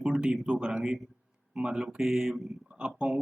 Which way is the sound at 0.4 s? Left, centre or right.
Centre.